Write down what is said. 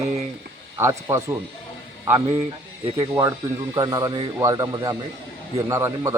आणि आजपासून आम्ही एक एक वार्ड पिंजून काढणार आणि वार्डामध्ये आम्ही फिरणार आणि मदत.